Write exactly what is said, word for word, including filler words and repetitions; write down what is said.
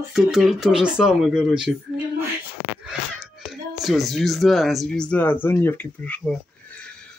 То, то, то же самое, короче. Все, звезда, звезда за Невки пришла.